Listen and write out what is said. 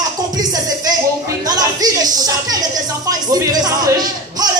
Accomplir ses effets dans la vie de chacun de tes enfants ici présents.